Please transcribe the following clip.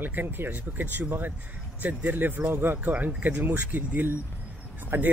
كان كيعجبك هادشي وباغي تدير les vlogs هكا وعندك هاد المشكل ديال.